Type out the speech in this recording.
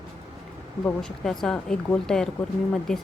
बघू शकता, असा एक गोल तयार करून मी मध्ये.